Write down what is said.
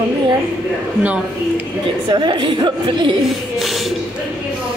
Here? No. Okay, so hurry up, please.